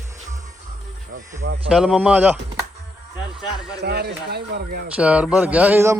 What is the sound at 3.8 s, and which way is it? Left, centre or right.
Speech, right.